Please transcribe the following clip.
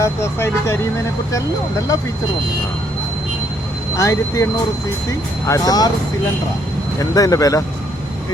Side ചരിയുന്നതിനെ കുറിച്ച് എല്ലാം ഉണ്ട്, എല്ലാ ഫീച്ചറും ഉണ്ട്. 1800 CC, 6 സിലിണ്ടറാണ്. എന്താ ഇതിന്റെ വില?